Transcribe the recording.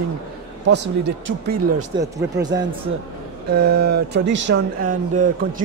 Possibly the two pillars that represents tradition and continuity.